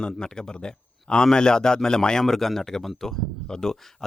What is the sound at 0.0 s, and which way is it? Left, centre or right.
A man's voice, centre.